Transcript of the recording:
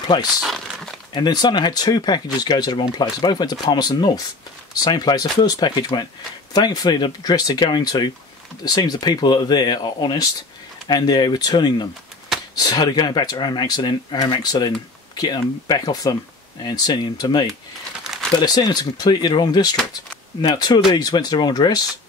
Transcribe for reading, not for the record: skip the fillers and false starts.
Place. And then suddenly I had two packages go to the wrong place. They both went to Palmerston North. Same place the first package went. Thankfully, the address they're going to, it seems the people that are there are honest and they're returning them. So they're going back to Aramax and then getting them back off them and sending them to me. But they're sending them to completely the wrong district. Now, two of these went to the wrong address.